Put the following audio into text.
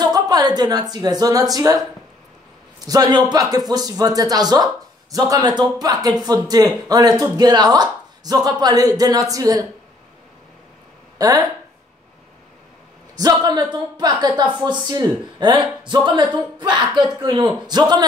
Zò ka palé dè natirèl, zò natirèl? Zò ni on pakèt fo siv an tèt a zòt. Zò ka mèt on pakèt fondten anlè tout gèl a zòt. Zò ka palé dè natirèl. Hein? Zò ka mèt on pakèt a fo sil, hein? Zò ka mèt on pakèt kréyon. Zò ka mèt